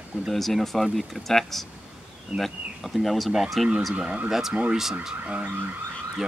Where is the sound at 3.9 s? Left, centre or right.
Right.